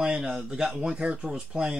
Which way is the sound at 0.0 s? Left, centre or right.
Centre.